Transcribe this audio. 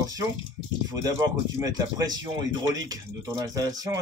Il faut d'abord que tu mettes la pression hydraulique de ton installation.